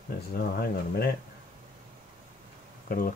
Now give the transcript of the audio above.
It says, oh, hang on a minute. I've got to look.